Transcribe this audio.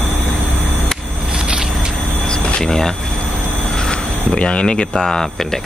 Seperti ini ya. Untuk yang ini kita pendek.